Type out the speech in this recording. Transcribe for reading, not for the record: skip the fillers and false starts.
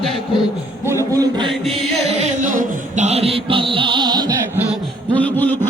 দেখো বুলবুল ভাই নিয়ে এলো দাড়ি পাল্লা, দেখো বুলবুল।